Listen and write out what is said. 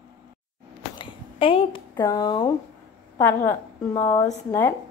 Então, para nós, né,